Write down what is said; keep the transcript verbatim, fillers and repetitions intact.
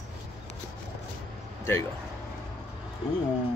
There you go. Ooh.